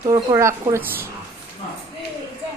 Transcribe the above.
তোর উপর রাগ করেছি।